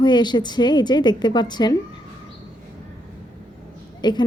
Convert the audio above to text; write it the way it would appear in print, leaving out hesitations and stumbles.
হয়ে এসেছে, এই যে দেখতে পাচ্ছেন। এখানে।